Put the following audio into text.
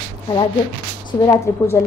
అలాగే శివరాత్రి పూజలు.